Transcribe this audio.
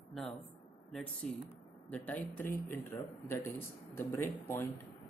Now let's see the type 3 interrupt, that is the breakpoint.